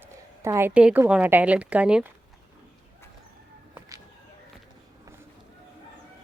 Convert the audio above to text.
താഴത്തേക്ക് പോകണം കേട്ടോ ഇല എടുക്കാൻ.